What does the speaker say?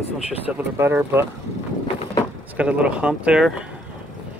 This one's just a little better, but it's got a little hump there.